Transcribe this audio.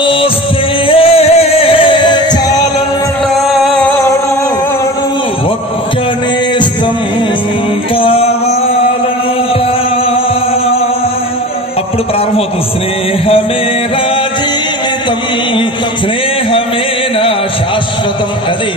వస్తే చాలంటాడు, ఒక్క నేస్తం కావాలంట. అప్పుడు ప్రారంభమవుతుంది స్నేహమే నా జీవితం, స్నేహమే నా శాశ్వతం. అది.